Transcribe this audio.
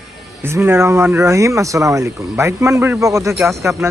বিসমিল্লাহির রহমানির রহিম, আসসালামু আলাইকুম। বাইকমান বিডির পক্ষ থেকে আজকে আপনার